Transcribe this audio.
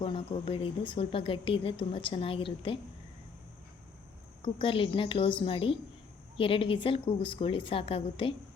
ಹೋಗಬೇಡಿ, ಇದು ಸ್ವಲ್ಪ ಗಟ್ಟಿ ಇದ್ದರೆ ತುಂಬ ಚೆನ್ನಾಗಿರುತ್ತೆ. ಕುಕ್ಕರ್ ಲಿಡ್ನ ಕ್ಲೋಸ್ ಮಾಡಿ 2 ವಿಸಲ್ ಕೂಗಿಸ್ಕೊಳ್ಳಿ, ಸಾಕಾಗುತ್ತೆ.